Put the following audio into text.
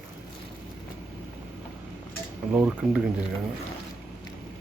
நல்ல ஒரு கிண்டு கிண்டிருக்காங்க.